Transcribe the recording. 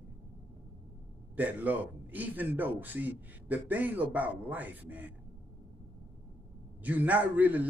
that love them. Even though, see, the thing about life, man, you're not really